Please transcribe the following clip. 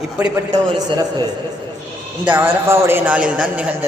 இப்படிப்பட்ட ஒரு சிறப்பு இந்த அரஃபாவுடைய நாளில் தான் நிகழ்ந்தது.